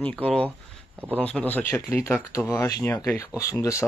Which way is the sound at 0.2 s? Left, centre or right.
Centre.